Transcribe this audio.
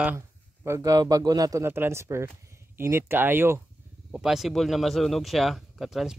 Pag bago na to na transfer, init kaayo. O possible na masunog siya ka-transfer.